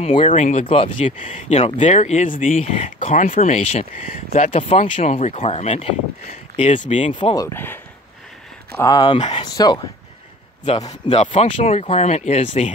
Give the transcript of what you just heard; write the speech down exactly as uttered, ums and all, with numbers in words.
Wearing the gloves. You, you know, there is the confirmation that the functional requirement is being followed. Um, so the, the functional requirement is the